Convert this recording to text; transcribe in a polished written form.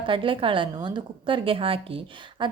ಕಡಲೆಕಾಳನ್ನು ಒಂದು ಕುಕ್ಕರ್ಗೆ ಹಾಕಿ.